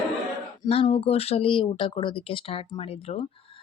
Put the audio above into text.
ನಾನು ಹೋಗುವಷ್ಟರಲ್ಲಿ ಊಟ ಕೊಡೋದಕ್ಕೆ ಸ್ಟಾರ್ಟ್ ಮಾಡಿದರು.